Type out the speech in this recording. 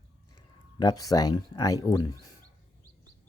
รับแสงไออุ่น